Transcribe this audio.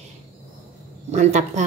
Mantap.